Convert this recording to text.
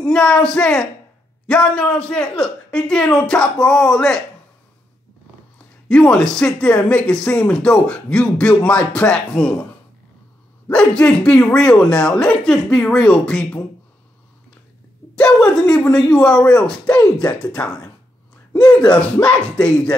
You know what I'm saying? Y'all know what I'm saying? Look, and then on top of all that, you want to sit there and make it seem as though you built my platform. Let's just be real now. Let's just be real, people. There wasn't even a URL stage at the time. Neither a Smack stage at